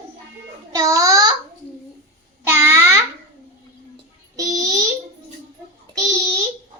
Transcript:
ટ, ટા, T, T.